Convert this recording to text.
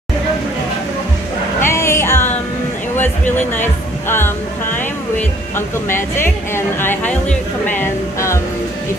Hey, it was really nice time with Uncle Magic, and I highly recommend if